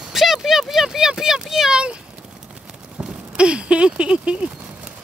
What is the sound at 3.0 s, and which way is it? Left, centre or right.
Speech, centre.